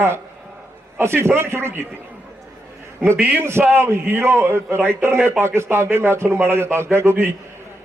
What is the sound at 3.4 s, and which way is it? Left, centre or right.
Speech, right.